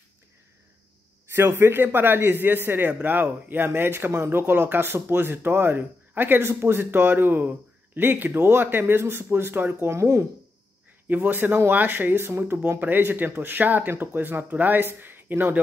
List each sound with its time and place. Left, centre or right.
1.3 s speech: right
11.1 s speech: right